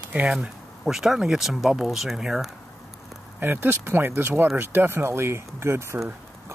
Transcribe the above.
And we're starting to get some bubbles in here. And at this point, this water is definitely good for